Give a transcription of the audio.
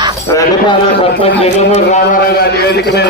రెడ్డిపాలెం సర్పంచ్ ఎన్నమూరు రామారావు గారి వేదిక మీద.